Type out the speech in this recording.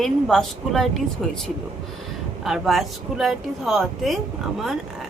Vasculitis হয়েছিল। আর vasculitis হওয়াতে আমার